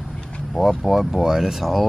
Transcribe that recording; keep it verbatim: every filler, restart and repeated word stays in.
Boy, boy, boy, this whole